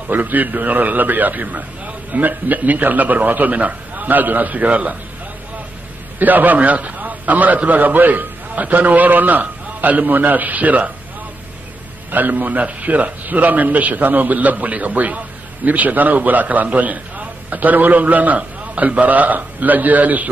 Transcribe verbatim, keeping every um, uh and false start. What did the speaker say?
Olu bɛ t'i don yɔrɔ la, Ala bɛ yafa i ma. Nin kalanna banabagatɔ min na, n'a donna sigara la, i y'a faamuya. An mana tɛmɛ ka bɔ yen, a tan ni wɔɔrɔnan, alimunafira. Alimunafira, sura min bɛ sitanaw bɛ laboli ka bɔ yen, n'i bɛ sitanaw boli a kalantɔ ɲɛ. A tan ni wolonfilanan, alibaraa, lajɛyali.